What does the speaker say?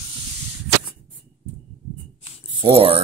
Or